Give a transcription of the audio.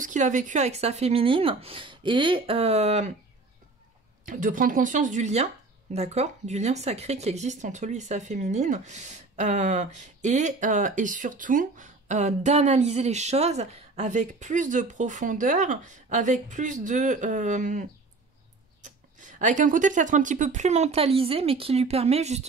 Ce qu'il a vécu avec sa féminine et de prendre conscience du lien, d'accord, du lien sacré qui existe entre lui et sa féminine, et surtout d'analyser les choses avec plus de profondeur, avec plus de... avec un côté peut-être un petit peu plus mentalisé, mais qui lui permet justement